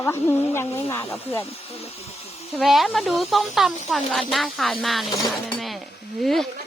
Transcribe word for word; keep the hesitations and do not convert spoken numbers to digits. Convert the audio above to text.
วันนี้ยังไม่มากับเพื่อน แวะมาดูส้มตำควันวัดน่าทานมากเลยนะคะแม่แม่ๆเฮ้ย